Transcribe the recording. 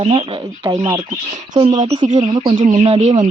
டைமாக இருக்கும். ஸோ இந்த வாட்டி சீசன் வந்து கொஞ்சம் முன்னாடியே வந்து.